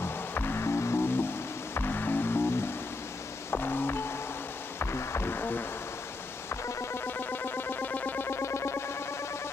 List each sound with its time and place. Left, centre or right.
0.0 s music: left